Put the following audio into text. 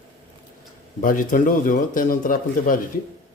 भाजी थंड होऊ देऊ, त्यानंतर आपण त्या भाजीची.